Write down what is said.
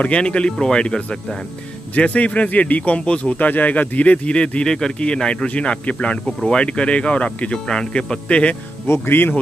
Organically provide कर सकता है। जैसे ही फ्रेंड्स ये डीकम्पोज होता जाएगा, धीरे धीरे धीरे करके ये नाइट्रोजन आपके प्लांट को प्रोवाइड करेगा और आपके जो प्लांट के पत्ते हैं वो ग्रीन।